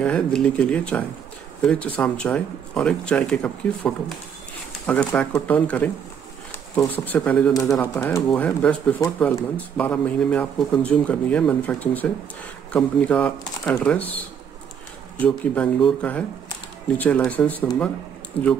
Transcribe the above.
है दिल्ली के लिए चाय, रिच असम चाय और एक चाय के कप की फोटो। अगर पैक को टर्न करें तो सबसे पहले जो नज़र आता है वो है best before 12 months, 12 महीने में आपको कंज्यूम करनी है मैन्युफैक्चरिंग से। कंपनी का एड्रेस जो कि बेंगलोर का है, नीचे लाइसेंस नंबर जो।